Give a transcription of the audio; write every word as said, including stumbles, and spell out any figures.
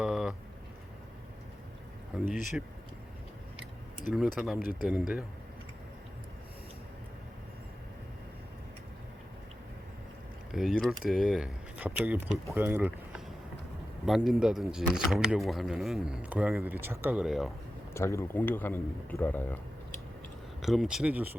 한 이십일 미터 남짓 되는데요. 예, 이럴 때 갑자기 보-, 고양이를 만진다든지 잡으려고 하면은 고양이들이 착각을 해요. 자기를 공격하는 줄 알아요. 그러면 친해질 수.